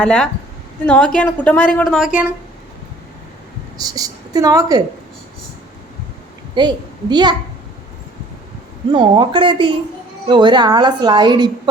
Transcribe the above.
അല്ല, ഇത് നോക്കിയാണ് കുട്ടന്മാരിങ്ങോട്ട് നോക്കിയാണ്. ഇത് നോക്ക്. ഏയ് ദിയ, നോക്കടേ തീ. ഒരാളെ സ്ലൈഡ് ഇപ്പം.